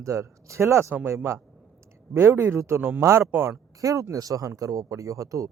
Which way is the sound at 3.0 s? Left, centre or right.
Right.